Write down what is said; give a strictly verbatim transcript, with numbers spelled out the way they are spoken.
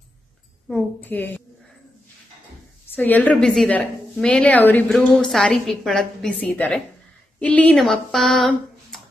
Okay, so ಎಲ್ಲರೂ busy ಇದ್ದಾರೆ. ಮೇಲೆ ಅವರಿಬ್ರು ಸ್ಯಾರಿ ಪ್ಲೀಟ್ ಮಾಡೋದು ಬ್ಯುಸಿ ಇದ್ದಾರೆ. ಇಲ್ಲಿ ನಮ್ಮಪ್ಪ.